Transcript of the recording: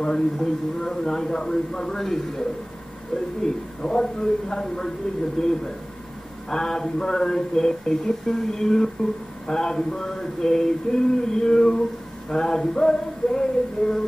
Marty the Patient Room, and I got rid of my birthday today. Let's see. Now let's sing happy birthday to David. Happy birthday to you. Happy birthday to you. Happy birthday, dear.